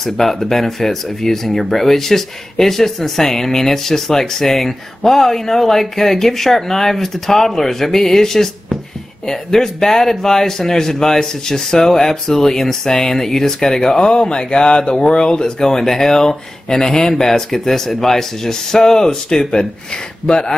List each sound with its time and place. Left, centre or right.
0.0 s speech: centre